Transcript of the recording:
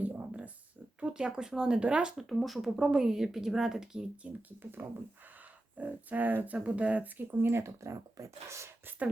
Образ. Тут якось воно недоречно, тому що попробуй підібрати такі відтінки. Попробуй. Це буде, скільки мені ниток треба купити.